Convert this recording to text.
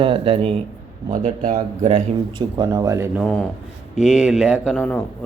మొదట గ్రహించుకొనవలెను. ఏ లేఖనను.